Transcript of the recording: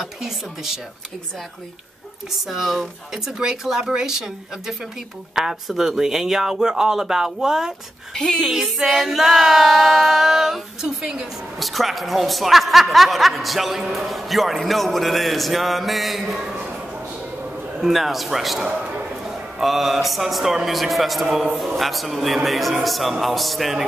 A piece of the show. Exactly. So it's a great collaboration of different people. Absolutely. And y'all, we're all about what? Peace and love. Two fingers. What's cracking, home slice peanut butter and jelly? You already know what it is, you know what I mean? No. It's fresh though. Sunstar Music Festival, absolutely amazing. Some outstanding